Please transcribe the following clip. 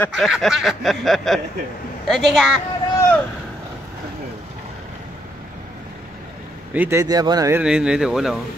Viste, ahí te da para una birra y no diste bola, vos.